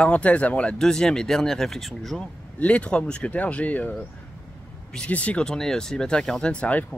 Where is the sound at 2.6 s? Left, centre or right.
Centre.